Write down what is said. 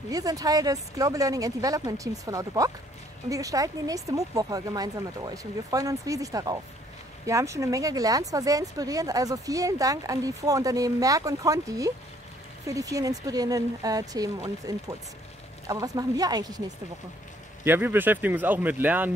Wir sind Teil des Global Learning and Development Teams von Ottobock und wir gestalten die nächste MOOC-Woche gemeinsam mit euch und wir freuen uns riesig darauf. Wir haben schon eine Menge gelernt, es war sehr inspirierend, also vielen Dank an die Vorunternehmen Merck und Conti für die vielen inspirierenden Themen und Inputs. Aber was machen wir eigentlich nächste Woche? Ja, wir beschäftigen uns auch mit Lernen.